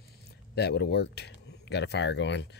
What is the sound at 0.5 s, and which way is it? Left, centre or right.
Speech, left.